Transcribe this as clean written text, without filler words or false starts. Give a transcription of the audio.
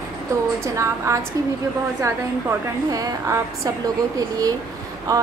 तो जनाब आज की वीडियो बहुत ज़्यादा इम्पोर्टेंट है आप सब लोगों के लिए। और।